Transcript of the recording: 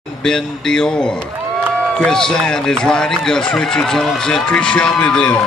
Ben Dior. Chris Sand is riding Gus Richards owns entry, Shelbyville.